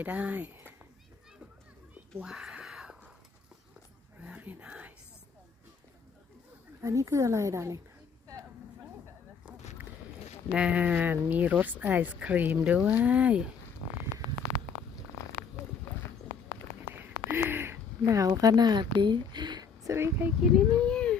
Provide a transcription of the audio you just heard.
ได้ ว้าว very nice อันนี้คืออะไร darling นั่นมีรสไอศครีมด้วย หนาวขนาดนี้ จะมีใครกินไหมเนี่ย